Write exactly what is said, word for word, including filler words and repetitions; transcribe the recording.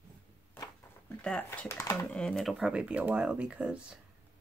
that to come in. It'll probably be a while because